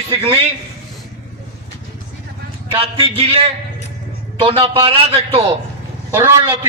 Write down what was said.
Στιγμή κατήγγειλε τον απαράδεκτο ρόλο της.